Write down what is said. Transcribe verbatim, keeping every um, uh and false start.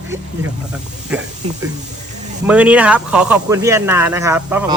มื้อนี้นะครับ ขอขอบคุณพี่แอนนานะครับต้องขอบคุณ